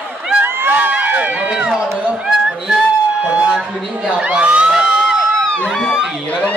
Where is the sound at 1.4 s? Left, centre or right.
Right.